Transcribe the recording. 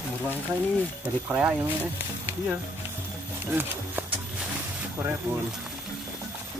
Jamur langka ini. Dari Korea ini. Iya. Korea pun.